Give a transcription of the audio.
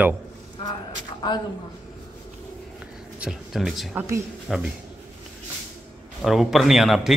जाओ। आ जाऊंगा। चलो चल नीचे। अभी? अभी। और ऊपर नहीं आना, ठीक?